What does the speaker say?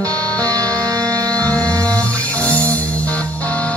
(no speech)